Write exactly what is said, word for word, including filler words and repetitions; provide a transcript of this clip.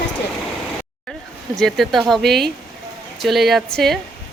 যেতে তো হবেই, চলে যাচ্ছে।